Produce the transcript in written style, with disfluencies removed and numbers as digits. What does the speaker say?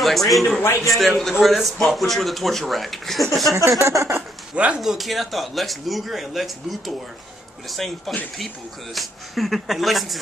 Lex Luger, you stay after the credits, I'll put you in the torture rack. When I was a little kid, I thought Lex Luger and Lex Luthor were the same fucking people, because in Lexington.